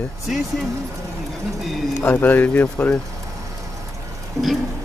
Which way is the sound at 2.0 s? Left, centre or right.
Left.